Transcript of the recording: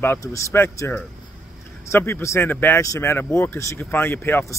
About the respect to her. Some people saying the bag should matter more because she can finally pay off a